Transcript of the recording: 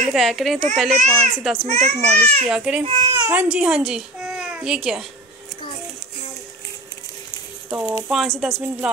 लगाया करें तो पहले 5 से 10 मिनट तक मालिश किया करें। हाँ जी, हाँ जी, ये क्या है? तो 5 से 10 मिनट।